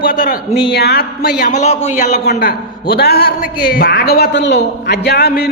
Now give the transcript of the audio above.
పోతారు, నీ ఆత్మ యమలోకం ఎల్లకుండా. ఉదాహరణకి భాగవతంలో అజామిళుడు.